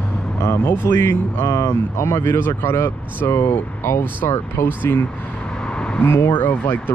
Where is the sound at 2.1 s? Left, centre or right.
Left.